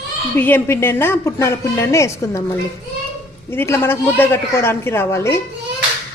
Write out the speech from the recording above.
బియ్యం పిండి అయినా పుట్నాల పిండి అయినా వేసుకుందాం. మళ్ళీ ఇది ఇట్లా మనకు ముద్ద కట్టుకోవడానికి రావాలి.